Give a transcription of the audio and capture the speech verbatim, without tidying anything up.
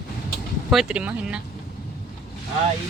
ફોતરી મહિના. હા.